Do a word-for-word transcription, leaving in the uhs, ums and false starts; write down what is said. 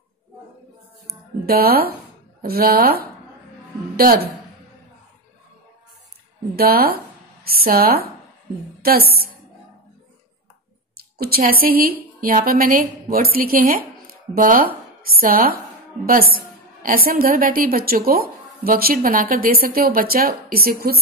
ड र डर, द स दस। कुछ ऐसे ही यहाँ पर मैंने वर्ड्स लिखे हैं, ब स बस। ऐसे हम घर बैठे ही बच्चों को वर्कशीट बनाकर दे सकते हो, बच्चा इसे खुद।